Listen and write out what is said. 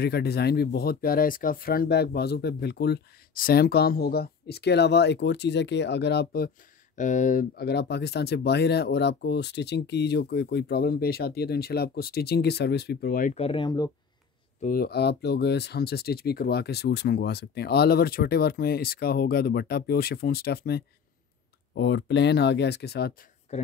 का डिज़ाइन भी बहुत प्यारा है। इसका फ्रंट बैक बाजू पे बिल्कुल सेम काम होगा। इसके अलावा एक और चीज़ है कि अगर आप पाकिस्तान से बाहर हैं और आपको स्टिचिंग की जो कोई प्रॉब्लम पेश आती है तो इंशाल्लाह आपको स्टिचिंग की सर्विस भी प्रोवाइड कर रहे हैं हम लोग। तो आप लोग हमसे स्टिच भी करवा के सूट्स मंगवा सकते हैं। ऑल ओवर छोटे वर्क में इसका होगा दुपट्टा pure chiffon stuff में और प्लेन आ गया इसके साथ।